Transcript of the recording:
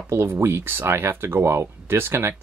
Couple of weeks, I have to go out, disconnect